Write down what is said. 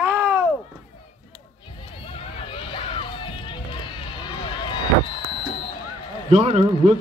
Garner with